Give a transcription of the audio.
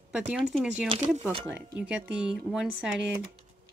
But the only thing is you don't get a booklet. You get the one-sided